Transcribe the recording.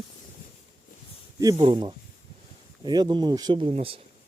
І борона. Я думаю, все буде у нас.